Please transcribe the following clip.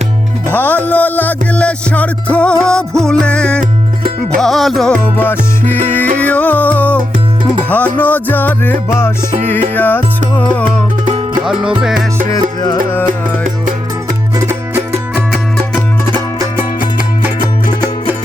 ভালো লাগলে স্বার্থ ভুলে ভালোবাসিও, ভালো যারে বাসিয়াছো ভালোবেসে যায়।